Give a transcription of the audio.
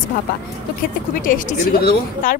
ভাপা। তো খেতে খুবই টেস্টি ছিল। তার।